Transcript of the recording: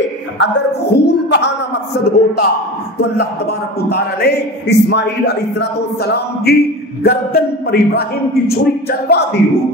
अगर खून बहाना मकसद होता तो अल्लाह तबारक व तआला ने इस्माइल अलैहिस्सलाम की गर्दन पर इब्राहिम की छुरी चलवा दी होती।